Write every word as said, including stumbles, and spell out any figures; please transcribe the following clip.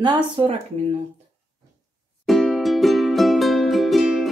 На сорок минут.